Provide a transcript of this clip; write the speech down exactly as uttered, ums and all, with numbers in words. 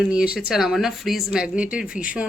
নিয়ে এসেছে। আর আমার না ফ্রিজ ম্যাগনেটের ভীষণ।